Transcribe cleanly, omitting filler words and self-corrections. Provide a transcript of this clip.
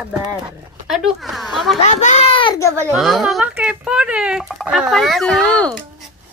Sabar. Aduh, Mama. Sabar, gak boleh. Mama kepo deh. Apa itu?